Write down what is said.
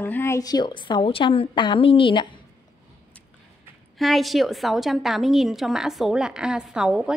2.680.000 ạ. 2.680.000 cho mã số là A6 các.